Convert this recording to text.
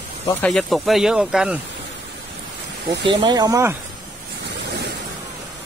ว่าใครจะตกได้เยอะกว่ากัน โอเคไหมเอามา